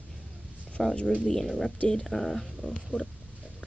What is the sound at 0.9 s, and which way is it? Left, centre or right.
Speech, left.